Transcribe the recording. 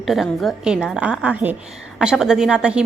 रंग येणार आहे. अशा पद्धतीनं आता ही.